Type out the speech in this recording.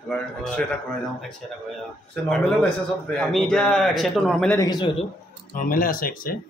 এবাৰ এক্সৰে এটা কৰাই যাওঁ। এক্সৰে এটা কৰাই যাওঁ। নৰ্মেলে ওলাইছে চব। আমি এতিয়া এক্সৰেটো নৰ্মেলে দেখিছোঁ, এইটো নৰ্মেলে আছে এক্সৰে।